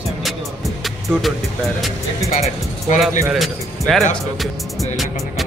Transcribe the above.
220 pair. Parrot. Polar parrot. Parrots, okay. எல்லாம் colour.